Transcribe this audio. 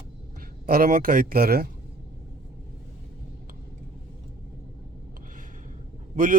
Arama kayıtları.